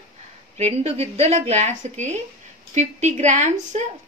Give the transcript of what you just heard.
2 గిద్దల గ్లాసుకి 50 grams.